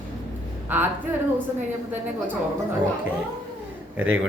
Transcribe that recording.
ആദ്യത്തെ ഒരു ദിവസം കഴിഞ്ഞപ്പോൾ തന്നെ കുറച്ച് ഉറങ്ങുന്നുണ്ട്. Okay, very good.